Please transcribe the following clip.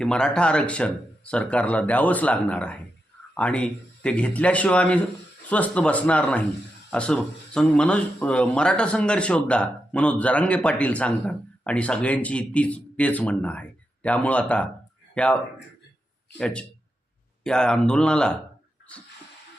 हे मराठा आरक्षण सरकारला द्यावंच लागणार आहे आणि ते घेतल्याशिवाय आम्ही स्वस्थ बसणार नाही, असं मराठा संघर्ष योद्धा मनोज जरांगे पाटील सांगतात आणि सगळ्यांची तेच म्हणणं आहे. त्यामुळं आता या आंदोलनाला.